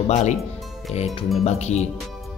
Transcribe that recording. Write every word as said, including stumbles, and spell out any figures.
Bali e, tumebaki.